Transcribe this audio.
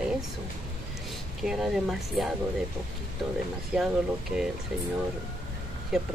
Eso, que era demasiado de poquito, demasiado lo que el Señor se.